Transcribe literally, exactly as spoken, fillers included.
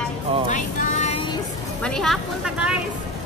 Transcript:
Oh. Bye guys. Manihapon ta guys.